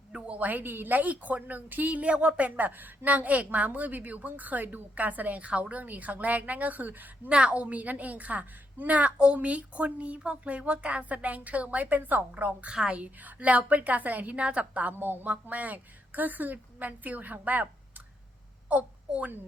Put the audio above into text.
ดูเอาไว้ให้ดี และอีกคนหนึ่งที่เรียกว่าเป็นแบบนางเอกมามืดบีบิวเพิ่งเคยดูการแสดงเขาเรื่องนี้ครั้งแรกนั่นก็คือนาโอมินั่นเองค่ะ นาโอมิคนนี้บอกเลยว่าการแสดงเธอไม่เป็นสองรองใคร แล้วเป็นการแสดงที่น่าจับตามองมากๆ ก็คือมัน feel ทั้งแบบ อบอุ่น